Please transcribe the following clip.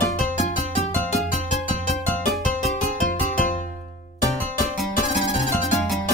(no speech)